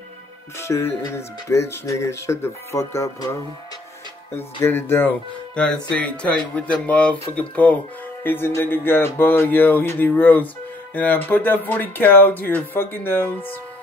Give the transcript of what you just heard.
Shit in this bitch, nigga. Shut the fuck up, ho. Let's get it down. Gotta stay tight with that motherfucking pole. He's a nigga got a bolo, yo, he the roast. And I put that 40 cal to your fucking nose.